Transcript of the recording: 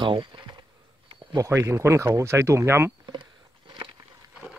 เขา บ่ค่อยเห็นคนเขาใส่ตุ่มยาม